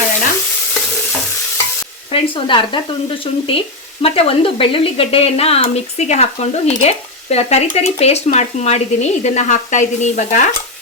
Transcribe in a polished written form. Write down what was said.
ಮಾಡೋಣ. ಫ್ರೆಂಡ್ಸ್, ಒಂದು ಅರ್ಧ ತುಂಡು ಶುಂಠಿ ಮತ್ತು ಒಂದು ಬೆಳ್ಳುಳ್ಳಿ ಗಡ್ಡೆಯನ್ನು ಮಿಕ್ಸಿಗೆ ಹಾಕ್ಕೊಂಡು ಹೀಗೆ ತರಿ ತರಿ ಪೇಸ್ಟ್ ಮಾಡಿದ್ದೀನಿ. ಇದನ್ನು ಹಾಕ್ತಾ ಇದ್ದೀನಿ ಇವಾಗ.